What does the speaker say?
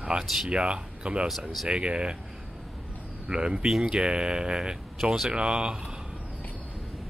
嚇似啊，咁有神社嘅兩邊嘅裝飾啦。